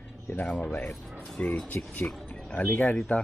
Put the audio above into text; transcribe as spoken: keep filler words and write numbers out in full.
Pinakamabait. Si Chick Chick. Halika dito.